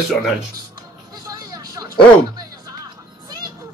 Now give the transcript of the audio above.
Impressionante. Oh.